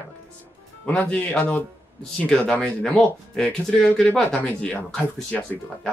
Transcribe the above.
わけですよ。同じ神経のダメージでも、血流が良ければダメージ回復しやすいとかって。